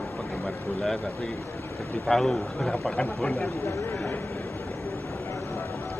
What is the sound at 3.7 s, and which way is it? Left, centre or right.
Speech, left.